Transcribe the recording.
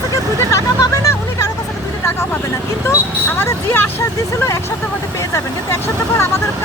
থেকে দুইটা টাকা পাবে না, উনি কারো কাছ থেকে দুইটা টাকাও পাবে না। কিন্তু আমাদের যে আশ্বাস দিয়েছিল এক সপ্তাহের মধ্যে পেয়ে যাবেন, কিন্তু এক সপ্তাহ পর আমাদের।